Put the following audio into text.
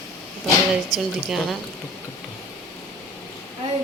അപ്പോൾ അത് കഴിച്ചുകൊണ്ടിരിക്കുകയാണ്.